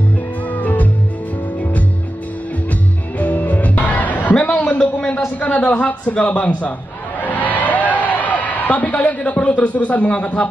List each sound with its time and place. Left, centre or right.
0.5 s music: left
3.2 s music: left
5.4 s a man's voice: left
7.2 s a sound: left